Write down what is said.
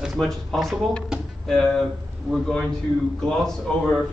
As much as possible. We're going to gloss over.